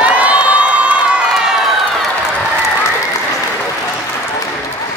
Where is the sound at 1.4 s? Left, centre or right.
Centre.